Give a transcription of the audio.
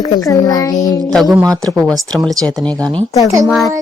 తగుమాత్రపు వస్త్రముల చేతనే గాని.